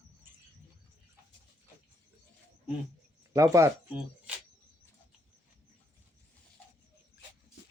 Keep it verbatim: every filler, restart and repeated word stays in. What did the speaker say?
হুম। লাউ পাত। হুম।